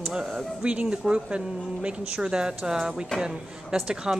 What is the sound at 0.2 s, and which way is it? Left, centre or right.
Speech, centre.